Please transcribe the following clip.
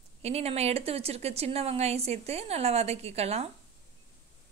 இனி நம்ம எடுத்து வச்சுருக்க சின்ன வெங்காயம் சேர்த்து நல்லா வதக்கிக்கலாம்.